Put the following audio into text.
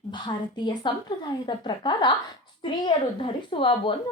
ಭಾರತೀಯ ಸಂಪ್ರದಾಯದ ಪ್ರಕಾರ ಸ್ತ್ರೀಯರು ಧರಿಸುವ ಒಂದು.